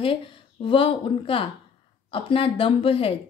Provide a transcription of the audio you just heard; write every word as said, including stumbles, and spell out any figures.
है वह उनका अपना दंभ है।